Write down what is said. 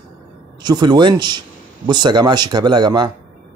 شوف الونش، بص يا جماعة شيكابالا يا جماعة.